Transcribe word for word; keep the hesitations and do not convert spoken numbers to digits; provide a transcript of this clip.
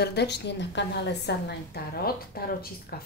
Serdecznie na kanale Sunline Tarot, tarocistka.